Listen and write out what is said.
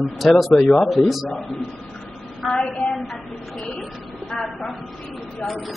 Tell us where you are, please. I am at the Cave, across the street with the Oliver.